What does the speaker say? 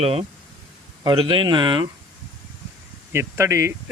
అరుదైన ఇత్తడి.